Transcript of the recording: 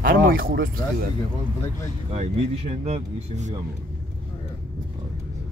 არ მოიხუროს ფრთხილად. Black Magic. აი, მიდი შენ და ისინი გამოვა.